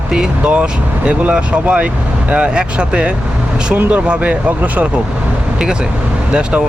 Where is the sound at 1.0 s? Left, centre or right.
Right.